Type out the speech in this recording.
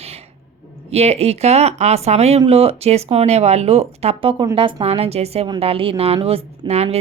ఇక ఆ సమయంలో చేసుకునే వాళ్ళు తప్పకుండా స్నానం చేసే ఉండాలి. Non veg.